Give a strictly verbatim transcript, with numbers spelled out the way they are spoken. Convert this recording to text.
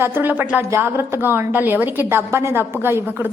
శత్రువుల పట్ల జాగ్రత్తగా ఉండాలి. ఎవరికి డబ్బు అనేది అప్పుగా ఇవ్వకూడదు.